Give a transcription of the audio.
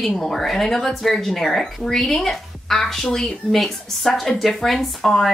Reading more, and I know that's very generic. Reading actually makes such a difference on